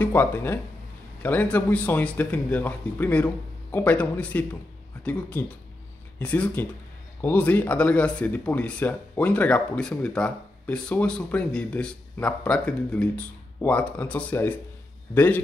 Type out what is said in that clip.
Artigo 4 tem, né? Que além das atribuições definidas no artigo 1º, compete ao município. Artigo 5º. Inciso 5º. Conduzir a delegacia de polícia ou entregar à polícia militar pessoas surpreendidas na prática de delitos ou atos antissociais, desde